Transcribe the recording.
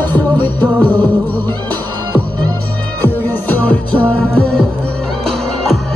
수 있도록 크게 소리쳐야 해.